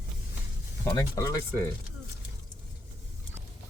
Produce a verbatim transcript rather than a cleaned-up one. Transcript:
অনেক ভালো লাগছে।